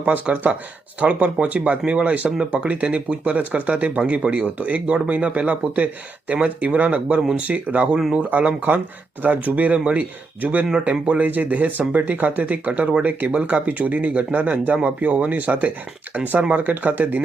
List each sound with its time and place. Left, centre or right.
0.0 s speech: right